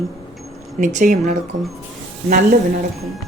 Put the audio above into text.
நிச்சயம் நடக்கும், நல்லது நடக்கும்.